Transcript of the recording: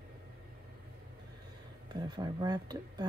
But if I wrapped it back.